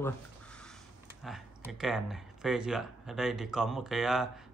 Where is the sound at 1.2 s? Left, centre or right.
Centre.